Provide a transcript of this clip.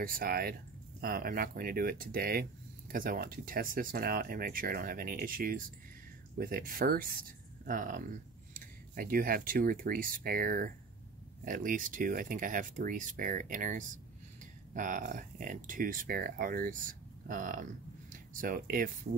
Side. I'm not going to do it today because I want to test this one out and make sure I don't have any issues with it first. I do have two or three spare, at least two. I think I have three spare inners and two spare outers. So if